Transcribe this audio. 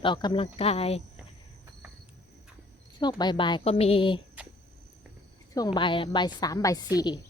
ออกกำลังกาย ช่วงบ่ายๆก็มี ช่วงบ่ายบ่าย 3บ่าย 4